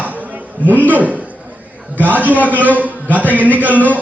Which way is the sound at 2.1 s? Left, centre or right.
Right.